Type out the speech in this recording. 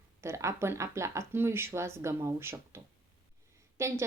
तर आपण आपला आत्मविश्वास गमावू शकतो. त्यांच्या.